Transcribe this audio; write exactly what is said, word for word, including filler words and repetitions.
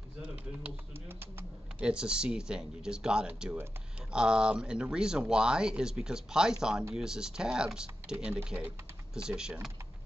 Is that a Visual Studio thing? Or? It's a C thing. You just gotta do it. Um, and the reason why is because Python uses tabs to indicate position.